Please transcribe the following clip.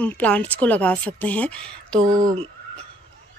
Plants को लगा सकते हैं। तो।